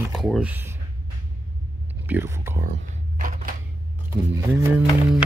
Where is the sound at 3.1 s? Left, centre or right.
Right.